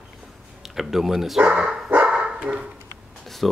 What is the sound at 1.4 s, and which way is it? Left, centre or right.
Dog, centre.